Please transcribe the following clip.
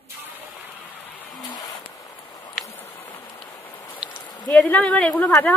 দিয়ে দিলাম। এবার এগুলো ভাজা।